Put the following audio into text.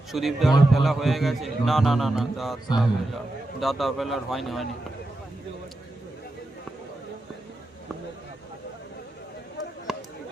সুদীপ দার খেলা হয়ে গেছে। না না না না, দাদা ফেলার হয়নি হয়নি।